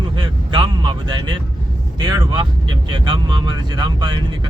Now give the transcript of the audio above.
છે ગામમાં બધાને તેડવા, કેમ કે ગામમાં અમારે જે રામપારાયણની.